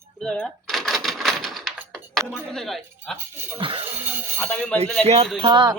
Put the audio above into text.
आता मी क्या था?